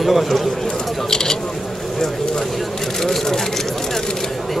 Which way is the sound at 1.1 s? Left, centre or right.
Centre.